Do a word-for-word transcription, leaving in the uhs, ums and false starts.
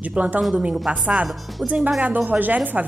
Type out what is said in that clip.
De plantão no domingo passado, o desembargador Rogério Favreto